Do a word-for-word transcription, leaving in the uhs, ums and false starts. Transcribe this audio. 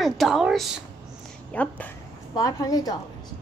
Dollars? Yep, five hundred dollars.